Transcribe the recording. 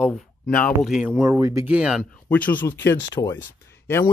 of novelty and where we began, which was with kids' toys. And we